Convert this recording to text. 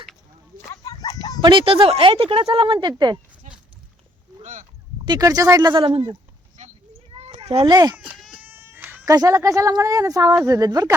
पण इथं जवळ ए, तिकडे चला म्हणतात ते, तिकडच्या साईडला चला म्हणतात. चले, कशाला कशाला म्हणत ना, 6 वाजलेत बरं का.